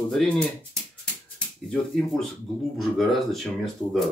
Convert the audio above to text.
Ударении идет импульс глубже гораздо, чем место удара.